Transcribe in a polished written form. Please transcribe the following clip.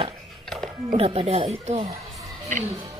Udah pada itu.